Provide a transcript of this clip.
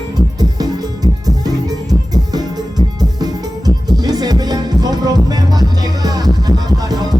พิเศษไปยังชมรมแม่บ้านใจกล้านะครับบ้านหนอง